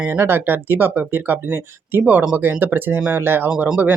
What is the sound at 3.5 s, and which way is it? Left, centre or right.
Speech, centre.